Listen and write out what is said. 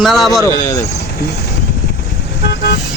মেলা বড়।